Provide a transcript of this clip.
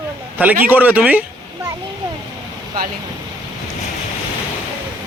তাহলে কি করবে তুমি? বালিগঞ্জ।